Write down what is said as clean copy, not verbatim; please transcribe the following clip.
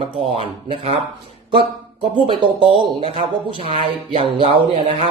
มาก่อนนะครับ ก็พูดไปตรงๆนะครับ ว่าผู้ชายอย่างเราเนี่ยนะครับ